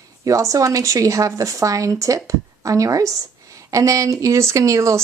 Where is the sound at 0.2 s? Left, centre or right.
Right.